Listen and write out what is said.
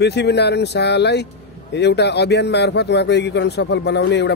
पृथ्वीनारायण शाहलाई एउटा अभियान मार्फत उहाँको एकीकरण सफल बनाउने एउटा।